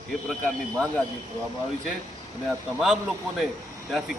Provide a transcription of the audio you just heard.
એ પ્રકારની માંગ આજે કરવામાં આવી છે અને આ તમામ લોકોને ત્યાંથી.